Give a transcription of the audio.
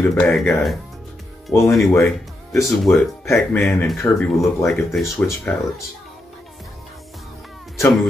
The bad guy. Well, anyway, this is what Pac-Man and Kirby would look like if they switched palettes. Tell me what